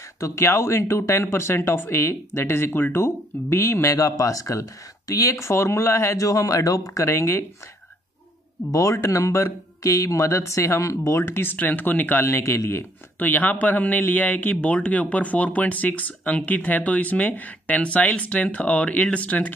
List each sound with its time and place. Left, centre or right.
0.2 s speech: left
6.1 s a man's voice: left
7.1 s speech: left
8.7 s speech: left
11.2 s speech: left
12.3 s speech: left
13.2 s speech: left